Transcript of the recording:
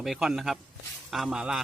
เบคอนนะครับ อามาล่า